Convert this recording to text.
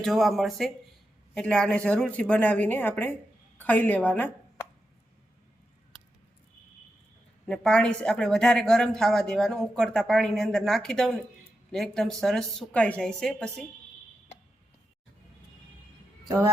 જોવા મળશે. એટલે આને જરૂરથી બનાવીને આપણે ખાઈ લેવાના. ને પાણી આપણે વધારે ગરમ થવા દેવાનું, ઉકળતા પાણીની અંદર નાખી દઉં ને એટલે એકદમ સરસ સુકાઈ જાય છે પછી. તો હવે.